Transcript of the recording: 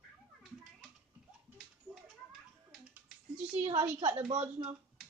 Did you see how he caught the ball just now?